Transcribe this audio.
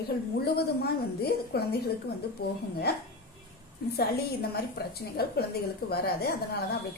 முழுவதுமாக வந்து குழந்தைகளுக்கு வந்து போகுங்க. சளி இந்த மாதிரி பிரச்சனைகள் குழந்தைகளுக்கு வராது. அதனால தான் அப்படி.